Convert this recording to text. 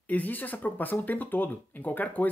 Existe essa preocupação o tempo todo, em qualquer coisa.